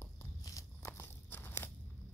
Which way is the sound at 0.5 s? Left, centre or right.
Left.